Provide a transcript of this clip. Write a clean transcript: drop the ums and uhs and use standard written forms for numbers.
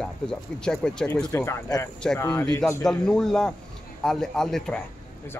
Esatto. C'è questo, Italia, ecco, c'è quindi dal nulla alle 3. Esatto.